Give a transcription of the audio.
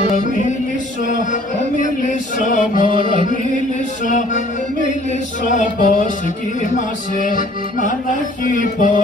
Μίλησο, μίλησο, μωρέ, μίλησο, μίλησο, πώς κοιμάσαι, μαναχή.